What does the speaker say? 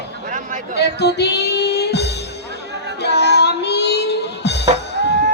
এতদিন আমি।